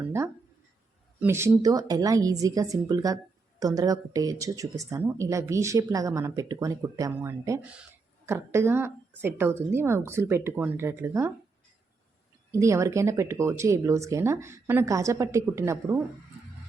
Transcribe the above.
మిషన్తో ఎలా ఈజీగా సింపుల్గా తొందరగా కుట్టేయచ్చో చూపిస్తాను. ఇలా వి షేప్ లాగా మనం పెట్టుకొని కుట్టాము అంటే కరెక్ట్గా సెట్ అవుతుంది. మనం ఉక్సులు పెట్టుకునేటట్లుగా ఇది ఎవరికైనా పెట్టుకోవచ్చు, ఏ బ్లౌజ్కైనా. మనం కాజాపట్టి కుట్టినప్పుడు.